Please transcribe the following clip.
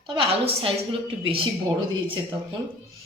তবে আলুর সাইজগুলো একটু বেশি বড় দিয়েছে তখন।